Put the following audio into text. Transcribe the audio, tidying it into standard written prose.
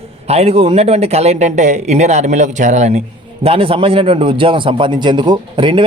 ఆయనకు ఉన్నటువంటి కళ ఏంటంటే ఇండియన్ ఆర్మీలోకి చేరాలని, దానికి సంబంధించినటువంటి ఉద్యోగం సంపాదించేందుకు.